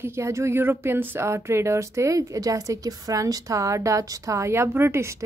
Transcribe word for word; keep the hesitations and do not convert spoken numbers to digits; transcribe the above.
कि क्या जो यूरोपियन ट्रेडर्स थे, जैसे कि फ्रेंच था, डच था या ब्रिटिश थे।